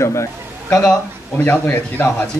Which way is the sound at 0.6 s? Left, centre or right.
Centre.